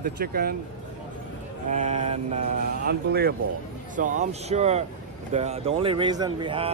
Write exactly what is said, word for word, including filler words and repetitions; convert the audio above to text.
The chicken and uh, unbelievable. So I'm sure the, the only reason we have.